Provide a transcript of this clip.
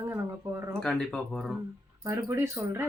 நாங்கள் போடுறோம். கண்டிப்பாக போடுறோம். மறுபடியும் சொல்கிறேன்.